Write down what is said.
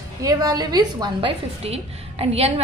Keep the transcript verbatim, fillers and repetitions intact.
A value is one by fifteen and N.